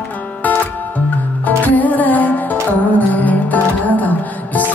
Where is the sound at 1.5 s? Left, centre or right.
Left.